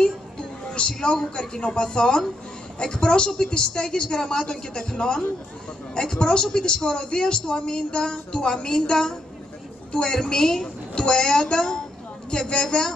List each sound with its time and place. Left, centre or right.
0.7 s a man's voice: left
10.1 s a woman's voice: centre